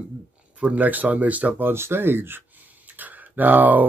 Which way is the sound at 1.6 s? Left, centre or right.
Right.